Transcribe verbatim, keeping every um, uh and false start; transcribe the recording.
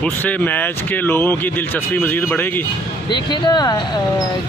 उससे मैच के लोगों की दिलचस्पी मज़ीद बढ़ेगी। देखिए ना।